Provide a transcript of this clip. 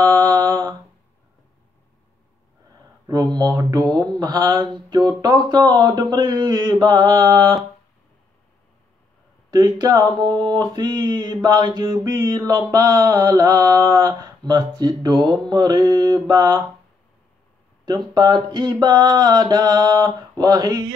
Rumoh dum hanco, toko dum ribah. Teuka musibah geubi lom bala, masjid dum ribah, teumpat ibadah. Wahé.